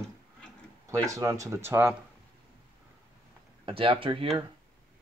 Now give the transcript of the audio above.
Place it onto the top adapter here.